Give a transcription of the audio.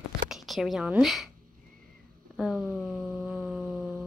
Okay, carry on.